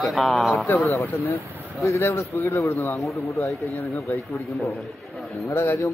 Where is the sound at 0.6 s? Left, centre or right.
Left.